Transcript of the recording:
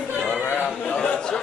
Dobra, dobra.